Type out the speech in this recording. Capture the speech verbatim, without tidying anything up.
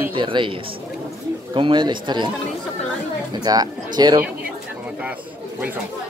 Reyes. ¿Cómo es la historia? Acá, Chero. ¿Cómo estás, Wilson?